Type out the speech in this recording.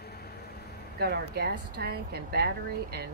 Got our gas tank and battery and